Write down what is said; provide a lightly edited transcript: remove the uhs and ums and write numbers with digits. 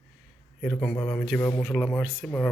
এরকমভাবে আমি যেভাবে মশলা মারছি, মারার।